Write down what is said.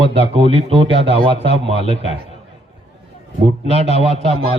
दाखवली तो त्या डावाचा मालक आहे. घुटना डावाचा मालक.